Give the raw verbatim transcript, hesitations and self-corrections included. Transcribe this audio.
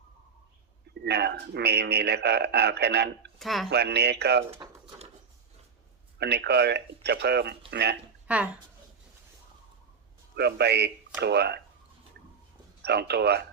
นะมีมีแล้วก็เอาแค่นั้น ค่ะ วันนี้ก็ วันนี้ก็จะเพิ่มนะ ค่ะ เพิ่มไปอีกตัวสองตัว